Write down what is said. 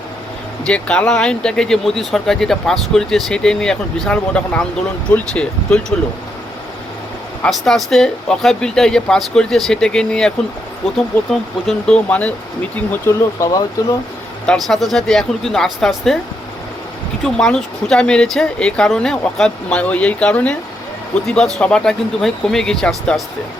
যে কালা আইনটাকে যে মোদী সরকার যেটা পাস করেছে, সেটাই নিয়ে এখন বিশাল বড় এখন আন্দোলন চলছিল। আস্তে আস্তে ওয়াকফ বিলটা যে পাস করেছে সেটাকে নিয়ে এখন প্রথম প্রথম প্রচণ্ড মানে মিটিং হচ্ছিলো, সভা হচ্ছিলো। তার সাথে সাথে এখন কিন্তু আস্তে আস্তে কিছু মানুষ খোঁচা মেরেছে, এই কারণে ওয়াকফ, এই কারণে প্রতিবাদ সভাটা কিন্তু ভাই কমে গেছে আস্তে আস্তে।